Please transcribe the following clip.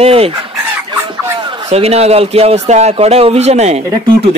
এই সগিনা গল কি অবস্থা? কড়ে অফিসে নাই? এটা 2 2।